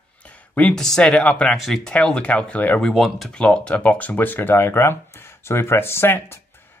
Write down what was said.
We need to set it up and actually tell the calculator we want to plot a box and whisker diagram. So we press set.